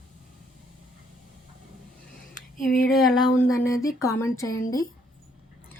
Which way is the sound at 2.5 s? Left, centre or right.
Left.